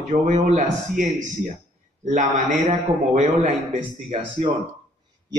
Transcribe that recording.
Yo veo la ciencia, la manera como veo la investigación. Y